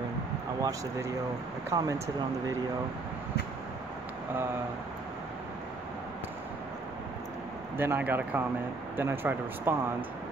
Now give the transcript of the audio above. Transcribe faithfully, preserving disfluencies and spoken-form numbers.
I watched the video, I commented on the video. Uh, then I got a comment, then I tried to respond.